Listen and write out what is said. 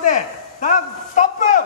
で、ストップ。